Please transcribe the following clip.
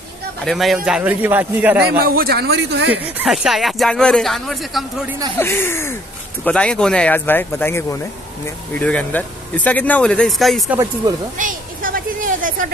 अरे मैं जानवर की बात नहीं कर रहा। नहीं, वो जानवर ही तो है। अच्छा यार जानवर है, जानवर से कम थोड़ी ना है। तो बताएंगे कौन है अयाज भाई, बताएंगे कौन है वीडियो के अंदर। इसका कितना बोले थे? इसका 25 बोले थे? नहीं, इसका 25 नहीं होता, इसका।